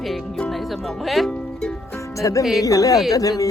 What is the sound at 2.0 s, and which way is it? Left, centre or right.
Music, left.